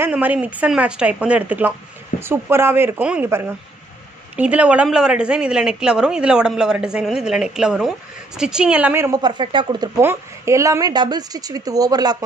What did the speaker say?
இந்த மாதிரி mix and match type வந்து எடுத்துக்கலாம். சூப்பராகவே இருக்கும். இங்கே பாருங்கள், இதில் உடம்புல வர டிசைன் இதில் நெக்கில் வரும், இதில் உடம்புல வர டிசைன் வந்து இதில் நெக்கில் வரும். ஸ்டிச்சிங் எல்லாமே ரொம்ப பர்ஃபெக்டாக கொடுத்துருப்போம். எல்லாமே double stitch with overlock.